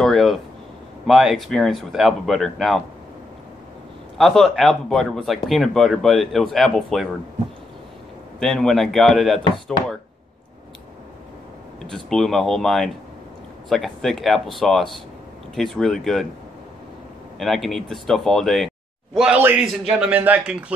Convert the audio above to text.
Story of my experience with apple butter. Now, I thought apple butter was like peanut butter, but it was apple flavored. Then when I got it at the store, it just blew my whole mind. It's like a thick applesauce. It tastes really good. And I can eat this stuff all day. Well, ladies and gentlemen, that concludes.